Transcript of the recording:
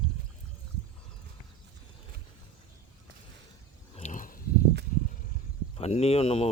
பன்னியும் நம்ம.